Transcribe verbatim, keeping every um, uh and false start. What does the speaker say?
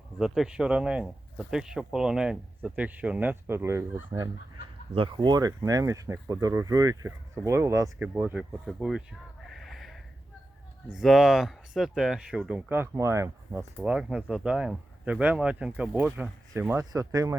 За тих, що ранені, за тих, що полонені, за тих, що несправедливі визнені, за хворих, немічних, подорожуючих, особливо ласки Божої потребуючих, за все те, що в думках маємо, на словах не згадаємо, Тебе, Матінка Божа, всіма святими.